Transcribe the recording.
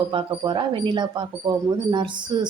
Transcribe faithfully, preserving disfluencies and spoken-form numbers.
பார்க்க போகிறா. வெண்ணிலா பார்க்க போகும்போது நர்ஸு.